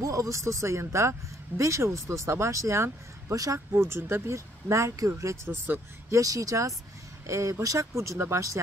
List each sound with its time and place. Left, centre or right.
0.0 s speech: right
3.7 s speech: right
6.0 s speech: right
7.2 s speech: right